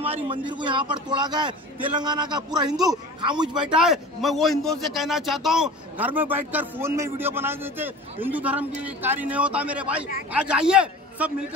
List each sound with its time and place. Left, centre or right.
0.0 s a man's voice: centre
3.4 s a man's voice: centre